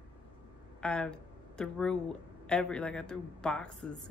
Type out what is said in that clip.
I threw I threw boxes.